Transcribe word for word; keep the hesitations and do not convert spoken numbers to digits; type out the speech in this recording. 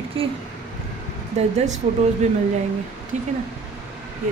की दस दस फ़ोटोज़ भी मिल जाएंगे, ठीक है ना। ये।